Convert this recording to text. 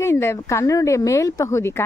இந்த கண்ணுடைய மேல் பகுதி.